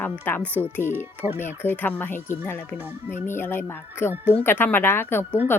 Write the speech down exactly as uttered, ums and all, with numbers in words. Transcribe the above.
ทำตามสูตรที่พ่อแม่เคยทำมาให้กินนั่นแหละพี่น้องไม่มีอะไรมากเครื่องปรุงก็ธรรมดาเครื่องปรุงก็